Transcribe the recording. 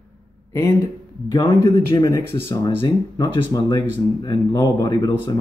And going to the gym and exercising, not just my legs and lower body, but also